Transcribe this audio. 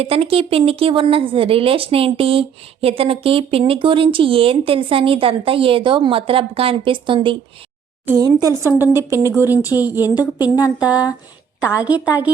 ఇతనికి పిన్నికి ఉన్న రిలేషన్ ఏంటి? ఇతనికి పిన్ని గురించి ఏం తెలుసని ఇదంతా ఏదో మతలబ్గా అనిపిస్తుంది. ఏం తెలుసుంటుంది పిన్ని గురించి? ఎందుకు పిన్ని అంతా తాగి తాగి?